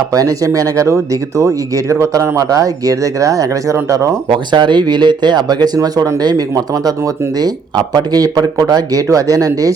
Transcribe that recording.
పైనుంచి మీనా గారు దిగుతూ ఈ గేట్ దగ్గరకు వస్తారనమాట. ఈ గేట్ దగ్గర వెంకటేష్ గారు ఉంటారు. ఒకసారి వీలైతే అబ్బాయి గారి సినిమా చూడండి, మీకు మొత్తం అంతా అర్థమవుతుంది. అప్పటికి ఇప్పటికి కూడా గేటు అదేనండి.